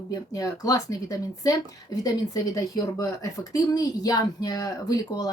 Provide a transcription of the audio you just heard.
Класний вітамін С. Вітамін С від iHerb ефективний. Я вилікувала.